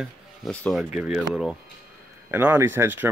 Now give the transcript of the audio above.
Just thought I'd give you a little. And a lot of these hedge trimmers.